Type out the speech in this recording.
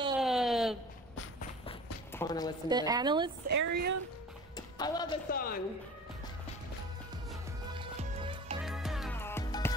I want to listen to The analysts area. I love this song.